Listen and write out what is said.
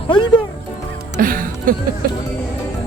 Arriba.